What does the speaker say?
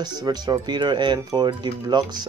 Red Star Peter, and for the blocks,